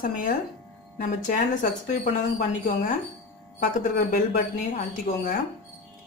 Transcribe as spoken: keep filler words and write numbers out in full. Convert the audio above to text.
சமையல். நம்ம சேனலை சப்ஸ்கிரைப் பண்ணாதவங்க பண்ணிக்கோங்க. பக்கத்தில் இருக்கிற பெல் பட்டனையும் அழுத்திக்கோங்க.